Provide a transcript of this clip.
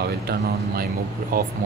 I will turn on my off mode.